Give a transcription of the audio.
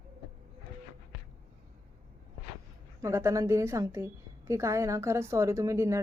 मग आता नंदिनी सांगते की काय आहे ना, खरंच सॉरी, तुम्ही डिनर.